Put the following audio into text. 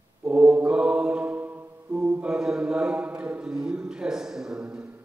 O God, who by the light of the New Testament